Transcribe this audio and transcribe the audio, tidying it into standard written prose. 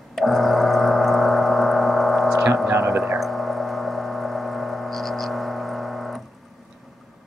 It's counting down over there.